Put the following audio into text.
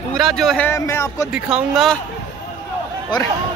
पूरा जो है मैं आपको दिखाऊंगा। और।